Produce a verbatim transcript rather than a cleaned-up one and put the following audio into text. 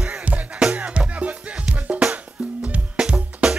Hands in the air and never disrespect.